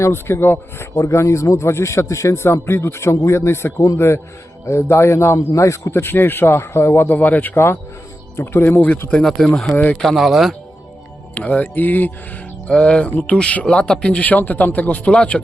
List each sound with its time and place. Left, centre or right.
0.0 s speech: left
5.9 s a man's voice: left
9.2 s speech: centre
9.7 s a man's voice: left
10.0 s speech: centre
11.3 s speech: left
12.7 s music: centre
13.3 s a man's voice: centre